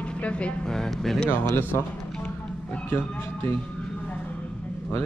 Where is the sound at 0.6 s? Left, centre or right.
Centre.